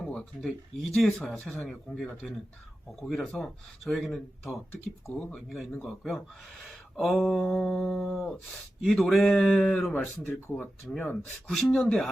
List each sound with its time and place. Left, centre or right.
0.1 s speech: centre
1.4 s speech: centre
3.1 s speech: centre
9.9 s speech: left; by 12.1 s centre